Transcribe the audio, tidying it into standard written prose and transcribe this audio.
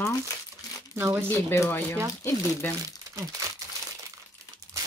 No, questo è Bibe voglio. E bibe.